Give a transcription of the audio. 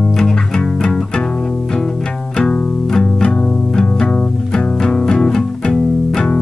(no speech)